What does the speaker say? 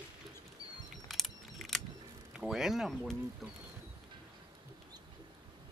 Truenan bonito.